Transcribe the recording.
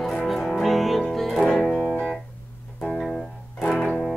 The real thing.